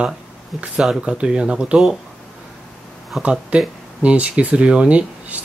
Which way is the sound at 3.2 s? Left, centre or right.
Centre.